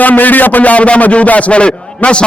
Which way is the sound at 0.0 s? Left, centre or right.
Left.